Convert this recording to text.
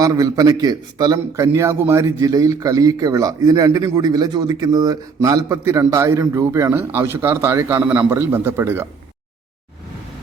വിൽപ്പനയ്ക്ക്. സ്ഥലം കന്യാകുമാരി ജില്ലയിൽ കളിയിക്കവിള. ഇതിന് രണ്ടിനും കൂടി വില ചോദിക്കുന്നത് 42,000 രൂപയാണ്. ആവശ്യക്കാർ താഴെ കാണുന്ന നമ്പറിൽ ബന്ധപ്പെടുക.